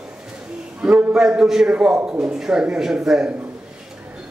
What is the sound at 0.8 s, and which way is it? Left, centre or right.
A man's voice, centre.